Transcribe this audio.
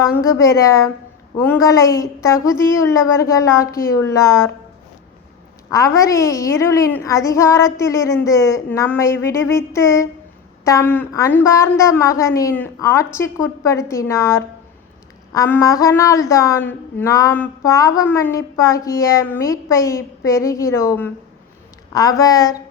பங்கு பெற உங்களை தகுதியுள்ளவர்களாக்கியுள்ளார். அவரே இருளின் அதிகாரத்திலிருந்து நம்மை விடுவித்து தம் அன்பார்ந்த மகனின் ஆட்சிக்குட்படுத்தினார். அம்மகனால்தான் நாம் பாவ மன்னிப்பாகிய மீட்பை பெறுகிறோம். அவர்.